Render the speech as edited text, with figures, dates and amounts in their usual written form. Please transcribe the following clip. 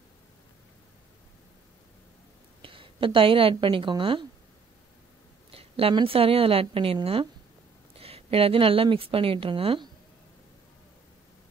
இப்போ தயிர் ஆட் பண்ணிக்கோங்க. லெமன் சாறையும் அதில் ஆட் பண்ணிடுங்க. எல்லாத்தையும் நல்லா மிக்ஸ் பண்ணி விட்டுருங்க.